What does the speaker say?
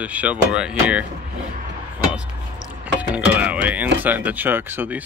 The shovel right here. Oh, it's gonna go that way inside the truck. So these